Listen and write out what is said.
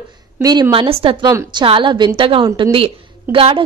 వీరి మనస్తత్వం చాలా వింతగా ఉంటుంది. గాఢ.